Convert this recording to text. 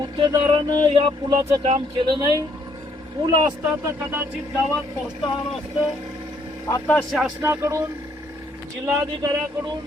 गुत्तेदारानं या पुलाचं काम केलं नाही. पूल असता तर कदाचित गावात पोहोचता आलं असतं. आता शासनाकडून, जिल्हाधिकाऱ्याकडून.